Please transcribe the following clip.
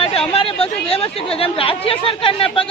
માટે અમારે બધું વ્યવસ્થિત છે. જેમ રાજ્ય સરકારના પગાર.